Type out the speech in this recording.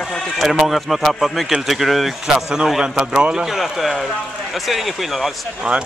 Är det många som har tappat mycket eller tycker du klassen är oväntat bra? Eller? Jag tycker att jag ser ingen skillnad alls. Nej.